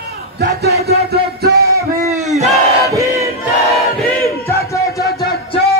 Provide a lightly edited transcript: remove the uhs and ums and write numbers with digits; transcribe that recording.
जय जय जय जय जय भीम, जय भीम, जय भीम, जय जय जय जय जय।